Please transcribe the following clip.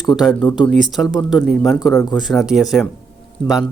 কোথায় নতুন স্থলবন্দর নির্মাণ করার ঘোষণা দিয়েছে?